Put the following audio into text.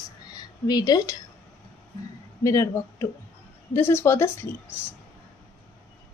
We did mirror work too. This is for the sleeves.